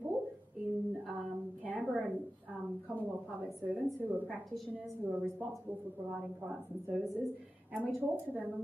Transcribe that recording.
In Canberra and Commonwealth public servants who are practitioners who are responsible for providing products and services, and we talk to them and